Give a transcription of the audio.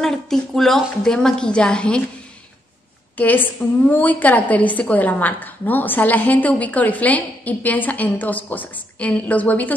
Un artículo de maquillaje que es muy característico de la marca, ¿no? O sea, la gente ubica Oriflame y piensa en dos cosas, en los huevitos.